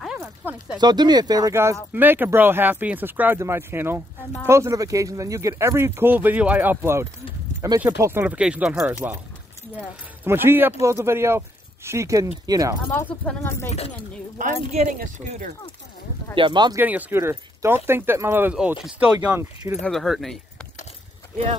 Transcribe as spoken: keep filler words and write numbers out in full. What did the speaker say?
I am twenty-six. So do me a favor, guys. Make a bro happy and subscribe to my channel. Post notifications, and you get every cool video I upload. And make sure to post notifications on her as well. Yeah. So when she uploads a video, she can, you know. I'm also planning on making a new one. I'm getting a scooter. Yeah, Mom's getting a scooter. Don't think that my mother's old. She's still young. She just has a hurt knee. Yeah.